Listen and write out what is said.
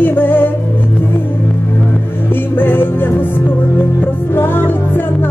Імення Господнє прославиться.